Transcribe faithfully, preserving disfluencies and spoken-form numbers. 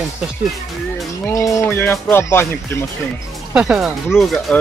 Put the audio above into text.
Să știți. Nu, eu i-am furat bani de mașină. Bluga.